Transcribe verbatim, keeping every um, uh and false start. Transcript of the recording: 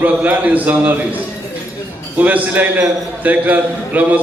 Toprakların insanlarıyız. Bu vesileyle tekrar Ramazan